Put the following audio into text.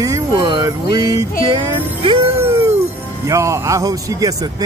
What we can do. Y'all, I hope she gets a thing.